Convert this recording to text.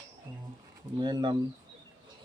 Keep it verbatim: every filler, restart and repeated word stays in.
মেয়ের নাম।